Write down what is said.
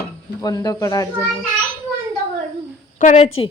বন্ধ করার জন্য। করেছি।